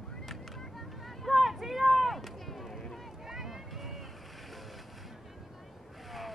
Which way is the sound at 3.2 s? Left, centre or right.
Centre.